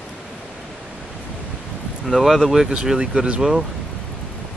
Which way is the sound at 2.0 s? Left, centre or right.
Centre.